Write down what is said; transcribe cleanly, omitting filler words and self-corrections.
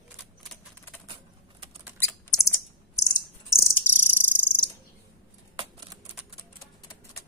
(no speech)